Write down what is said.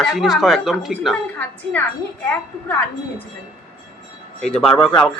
বাসি জিনিস খাওয়া একদম ঠিক না। আমি খাচ্ছি না, আমি এক টুকরো আলু নিয়েছি খালি। এই যে বারবার করে আমাকে।